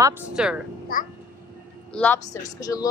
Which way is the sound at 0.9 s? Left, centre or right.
Left.